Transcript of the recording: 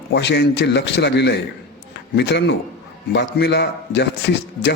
वासियांचे लक्ष लागलेलं आहे. मित्रांनो, बातमीला जास्तीत जास्त.